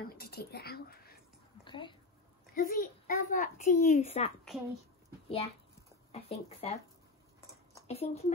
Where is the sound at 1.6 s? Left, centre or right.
Centre.